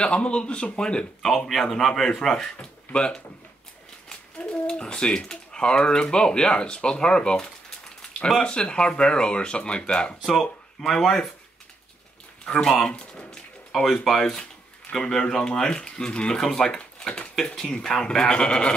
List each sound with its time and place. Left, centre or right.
0.0 s speech: left
1.5 s a man's voice: centre
2.6 s a sound: left
4.5 s speech: left
10.2 s speech: centre
12.5 s speech: centre
12.8 s a sound: left
13.7 s a sound: centre
14.9 s speech: centre
16.3 s a man's voice: centre